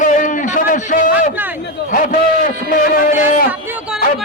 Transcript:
সদস্য হাফেজ মৌলানা। জাতীয়করণ।